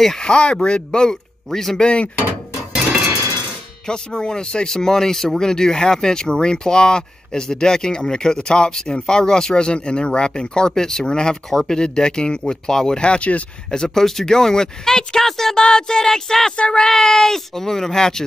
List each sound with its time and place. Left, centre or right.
0.2 s speech: left
3.8 s speech: centre
13.7 s speech: centre